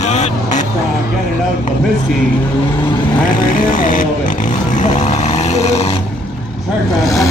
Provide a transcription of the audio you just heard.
Armstrong getting out Lipinski, hammering in a little bit. Chartrand.